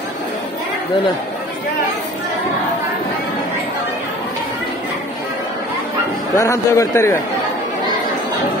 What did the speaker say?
না না। তোমার হান তো করতে পারবে।